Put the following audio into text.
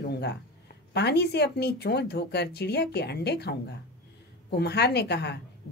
लूंगा, पानी से अपनी चोंच धोकर चिड़िया के अंडे खाऊंगा। कुम्हार ने कहा,